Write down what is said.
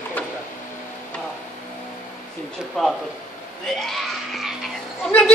Ah, si è inceppato. Oh mio Dio!